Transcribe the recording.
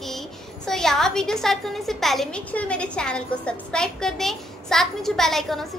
सो यहाँ video start करने से पहले मेक श्योर मेरे चैनल को सब्सक्राइब कर दें, साथ में जो बेल आइकन उसे।